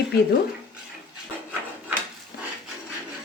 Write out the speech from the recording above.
ಇದು.